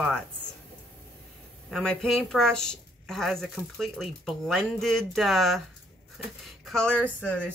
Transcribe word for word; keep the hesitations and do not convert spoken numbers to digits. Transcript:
Now my paintbrush has a completely blended uh, color, so there's